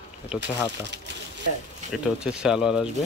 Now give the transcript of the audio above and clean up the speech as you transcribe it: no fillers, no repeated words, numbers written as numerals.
এটা হচ্ছে হাতা, এটা হচ্ছে সালোয়ার আসবে।